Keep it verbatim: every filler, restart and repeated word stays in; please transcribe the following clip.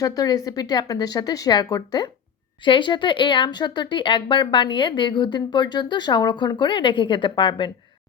রেসিপিটি আপনাদের সাথে শেয়ার করতে। সেই সাথে এই আমসত্ত্বটি একবার বানিয়ে দীর্ঘদিন পর্যন্ত সংরক্ষণ করে রেখে খেতে পারবেন।